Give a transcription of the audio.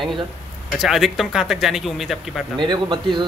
Sir. अच्छा, अधिकतम कहाँ तक जाने की उम्मीद है आपकी बात? मेरे को 32।